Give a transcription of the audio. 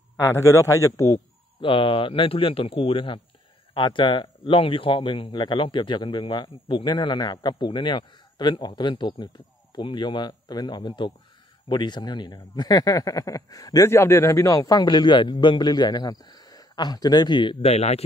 ถ้าเกิดว่าไผอยากปลูกในทุเรียนต้นคู่นะครับ อาจจะลองวิเคราะห์เบิ่ง แล้วก็ลองเปรียบเทียบกันเบิ่งว่าปลูกในแนวระนาบกับปลูกในแนวตะเวนออกตะเวนตกนี่ ผมเหลียวว่าตะเวนออกตะเวนตกบ่ดีส่ำแนวนี้นะครับ เดี๋ยวสิอัปเดตให้พี่น้องฟังไปเรื่อยๆ เบิ่งไปเรื่อยๆ นะครับ อ้าว จะได้พี่ได้หลายคลิป